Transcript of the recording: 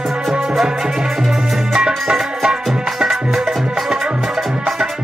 (no speech)